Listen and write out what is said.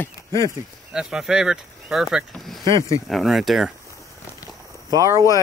50. That's my favorite. Perfect. 50. That one right there. Far away.